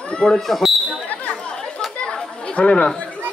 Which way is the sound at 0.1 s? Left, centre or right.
Left.